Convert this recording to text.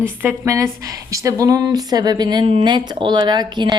Hissetmeniz, işte bunun sebebini net olarak yine.